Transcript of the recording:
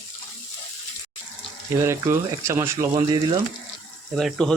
এবার একটু এক চামচ লবণ দিয়ে দিলাম। এবার একটু।